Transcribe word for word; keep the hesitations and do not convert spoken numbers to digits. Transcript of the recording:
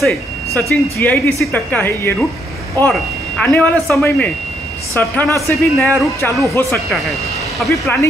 से सचिन जीआईडीसी तक का है ये रूट और आने वाले समय में सरथाना से भी नया रूट चालू हो सकता है। अभी प्लानिंग।